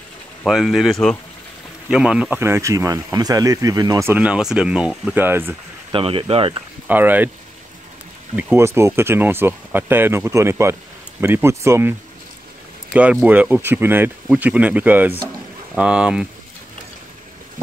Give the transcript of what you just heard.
One day so, yeah man, I can tree, man. I'm say late evening now, so they not gonna see them now because time I get dark. Alright. The cold stove kitchen now, so I tired now put on the pot. But they put some cardboard up chip in it, wood chip in it because.